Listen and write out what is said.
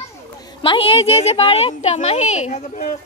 মাহি, এই যে পারে একটা মাহি।